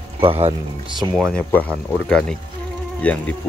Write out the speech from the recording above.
Bahan semuanya bahan organik yang dibuat.